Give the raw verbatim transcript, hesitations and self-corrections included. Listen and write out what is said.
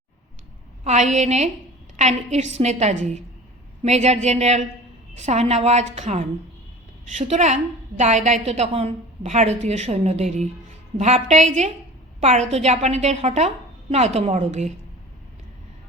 I N A and its Netaji Major General Shahnawaz Khan. সুতরাং দায় দায়িত্ব তখন ভারতীয় সৈন্যদেরই। ভাবটাই যে পারো তো জাপানিদের হটাও, নয়তো মরগে।